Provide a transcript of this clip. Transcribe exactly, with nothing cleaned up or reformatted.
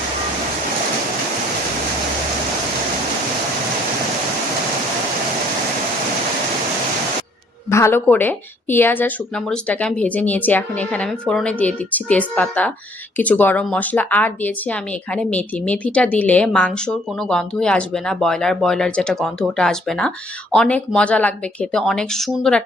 ভালো করে পেঁয়াজ আর শুকনো মরিচটাকে আমি ভেজে নিয়েছি। এখন এখানে আমি ফোড়নে দিয়ে দিচ্ছি তেজপাতা, কিছু গরম মশলা, আর দিয়েছি আমি এখানে মেথি। মেথিটা দিলে মাংসর কোনো গন্ধই আসবে না, ব্রয়লার ব্রয়লার যেটা গন্ধ ওটা আসবে না। অনেক মজা লাগবে খেতে, অনেক সুন্দর।